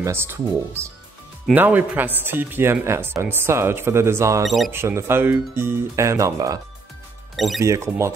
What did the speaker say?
Tools. Now we press TPMS and search for the desired option of OEM number or vehicle model.